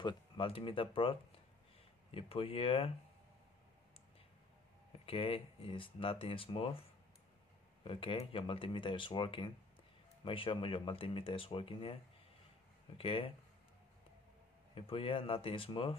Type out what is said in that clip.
Put multimeter probe, you put here. Okay, is nothing is moved. Okay, your multimeter is working. Make sure your multimeter is working here. Okay, you put here, nothing is moved.